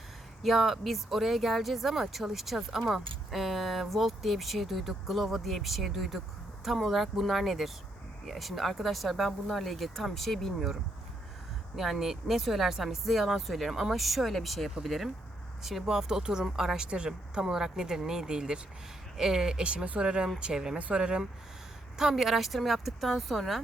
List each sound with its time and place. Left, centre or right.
0.4 s speech: centre
11.8 s speech: centre
20.7 s speech: right
21.9 s speech: centre